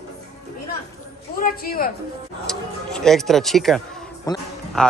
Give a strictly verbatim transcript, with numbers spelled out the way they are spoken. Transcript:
Mira, pura chiva. Extra chica. Una... A